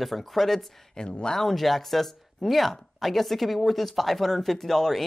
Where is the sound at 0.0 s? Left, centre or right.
Centre.